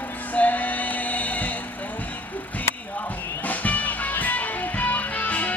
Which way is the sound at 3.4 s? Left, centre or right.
Left.